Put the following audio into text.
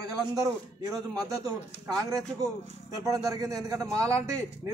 ప్రజలందరూ ఈరోజు మద్దతు కాంగ్రెస్కు తెలపడం జరిగింది. ఎందుకంటే మాలాంటి